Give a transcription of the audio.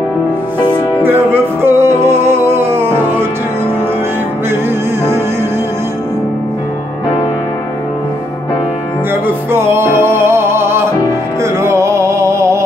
Never thought you'd leave me. Never thought at all.